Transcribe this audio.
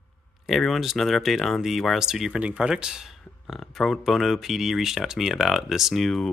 Hey everyone, just another update on the wireless 3D printing project. ProBono PD reached out to me about this new